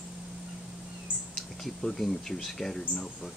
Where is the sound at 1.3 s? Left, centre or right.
Centre.